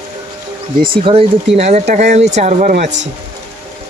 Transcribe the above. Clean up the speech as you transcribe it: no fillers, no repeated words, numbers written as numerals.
বেশি খরচ তো 3000 টাকায় আমি চারবার মারছি।